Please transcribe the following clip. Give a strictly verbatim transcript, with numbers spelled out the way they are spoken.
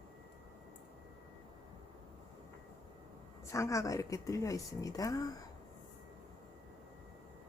상하가 이렇게 뚫려 있습니다.